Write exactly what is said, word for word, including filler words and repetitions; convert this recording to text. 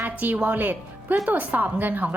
G Wallet เพื่อตรวจสอบเงินของ